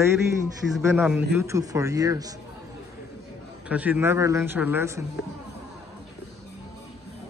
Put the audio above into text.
Lady, she's been on YouTube for years. 'Cause she never learns her lesson.